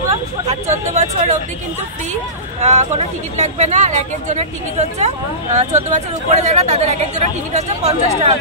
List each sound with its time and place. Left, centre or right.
0.9 s speech: right
2.6 s speech: right